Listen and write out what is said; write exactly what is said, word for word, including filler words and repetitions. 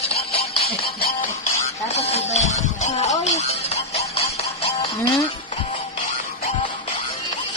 Tapos iba yung Maoy. Hmm.